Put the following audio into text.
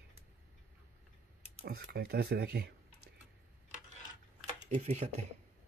Vamos a conectar este de aquí. Y fíjate.